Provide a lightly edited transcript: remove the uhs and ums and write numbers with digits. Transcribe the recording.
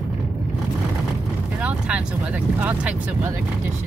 In all times of weather, all types of weather conditions.